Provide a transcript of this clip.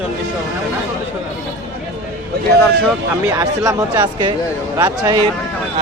3900 হচ্ছে না? প্রিয় দর্শক, আমি আসছিলাম হচ্ছে আজকে রাজশাহীর।